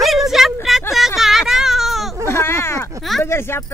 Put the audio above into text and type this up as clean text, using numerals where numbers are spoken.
शेपटाचं गाढव. बगर.